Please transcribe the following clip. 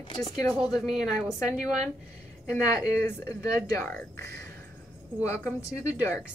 Just get a hold of me and I will send you one. And that is The Dark. Welcome to the dark.